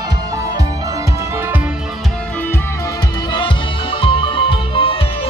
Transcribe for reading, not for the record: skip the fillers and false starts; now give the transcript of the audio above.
(no speech)